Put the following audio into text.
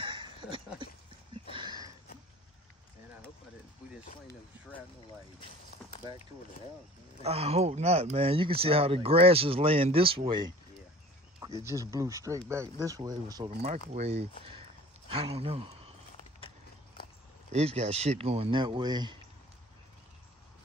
And I hope we didn't sling them shrapnel like back toward the house, man. I hope not, man. You can see how the grass is laying this way. Yeah. It just blew straight back this way. So the microwave, I don't know. It's got shit going that way.